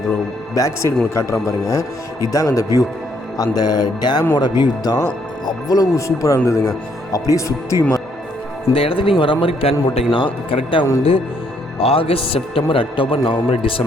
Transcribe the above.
Back side உங்களுக்கு காட்டுறேன் பாருங்கள். இதுதாங்க அந்த வியூ, அந்த டேமோட வியூ தான். அவ்வளவு சூப்பராக இருந்ததுங்க. அப்படியே சுற்றி இந்த இடத்துக்கு நீங்கள் வர மாதிரி பிளான் போட்டிங்கன்னா கரெக்டாக வந்து August, September, October, November, December.